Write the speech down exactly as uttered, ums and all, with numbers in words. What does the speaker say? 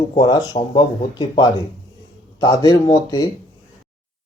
করা সম্ভব হতে পারে। তাদের মতে।